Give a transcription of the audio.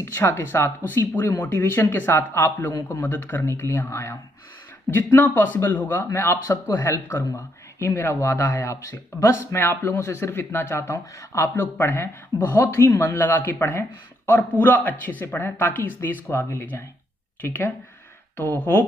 इच्छा के साथ, उसी पूरे मोटिवेशन के साथ आप लोगों को मदद करने के लिए यहाँ आया हूँ। जितना पॉसिबल होगा मैं आप सबको हेल्प करूंगा, ये मेरा वादा है आपसे। बस मैं आप लोगों से सिर्फ इतना चाहता हूं, आप लोग पढ़ें, बहुत ही मन लगा के पढ़ें और पूरा अच्छे से पढ़ें ताकि इस देश को आगे ले जाएं। ठीक है, तो होप।